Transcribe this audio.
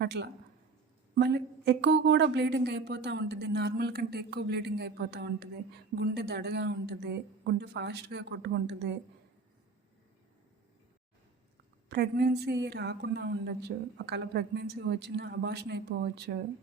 అట్లా. మళ్ళీ ఎక్కువ కూడా బ్లీడింగ్ అయిపోతూ ఉంటుంది. నార్మల్ కంటే ఎక్కువ బ్లీడింగ్ అయిపోతూ ఉంటుంది. గుండె దడగా ఉంటుంది. గుండె ఫాస్ట్గా కొట్టుకుంటుంది. ప్రెగ్నెన్సీ రాకుండా ఉండొచ్చు. ఒకవేళ ప్రెగ్నెన్సీ వచ్చినా అబార్షన్ అయిపోవచ్చు.